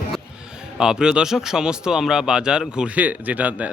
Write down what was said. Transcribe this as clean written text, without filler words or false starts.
প্রিয় দর্শক, সমস্ত আমরা বাজার ঘুরে যেটা